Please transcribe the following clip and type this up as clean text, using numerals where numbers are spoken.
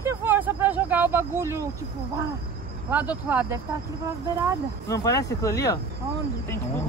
Tem força pra jogar o bagulho, tipo, lá do outro lado. Deve estar aqui pelas beiradas. Não parece aquilo ali, ó? Onde? Tem tipo